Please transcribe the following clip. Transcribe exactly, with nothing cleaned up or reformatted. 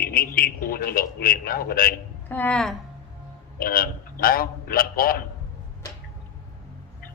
มีสี่คู่จังดอกเลขแล้วก็ได้ ค่ะ เออเอารับพร